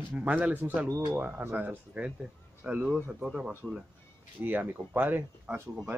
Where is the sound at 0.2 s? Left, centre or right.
Centre.